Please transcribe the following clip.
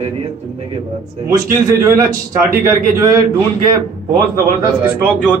मुश्किल से जो है ना छाटी करके जो है ढूंढ के बहुत ज़बरदस्त स्टॉक जो।